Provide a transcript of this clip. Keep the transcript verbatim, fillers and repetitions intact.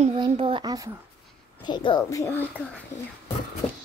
Rainbow Afro. Okay, go over here, go over here.